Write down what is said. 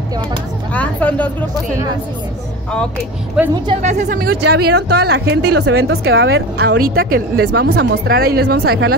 Que va a participar. Ah, son dos grupos entonces. Ok, pues muchas gracias, amigos. Ya vieron toda la gente y los eventos que va a haber ahorita que les vamos a mostrar. Ahí les vamos a dejar las